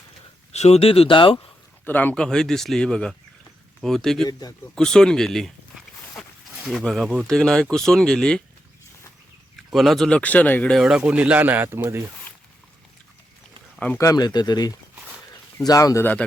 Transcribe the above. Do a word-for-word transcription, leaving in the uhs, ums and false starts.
शोधित होताव तर आमका हय दिसली. ही बघा, बहुतेक कुसोन गेली. ही बघा, बहुतेक नाही कुसोन गेली. कोणाचं लक्ष नाही इकडे, एवढा कोणी इला नाही आतमध्ये. आमका मिळतं तरी जाऊन देत आता.